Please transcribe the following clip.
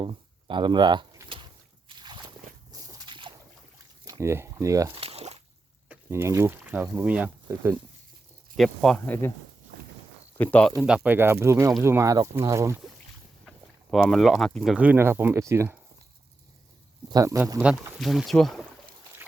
ตามตำรา นี่นี่ก็ นี่ยังอยู่นะครับบ่มีหยังเกิดขึ้น เก็บพอไอ้ที่ ขึ้นต่อขึ้นดักไปกับสู้ไม่ออกสู้มาดอกนะครับผม เพราะว่ามันเลาะหากินกลางคืนนะครับผม FC นะ ท่านชัวร์